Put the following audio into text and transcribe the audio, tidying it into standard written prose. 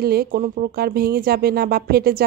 কোনো প্রকার ভেঙে যাবে না বা ফেটে যাবে।